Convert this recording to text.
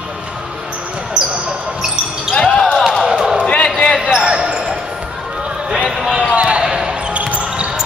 ディフェンス。ディフェンス。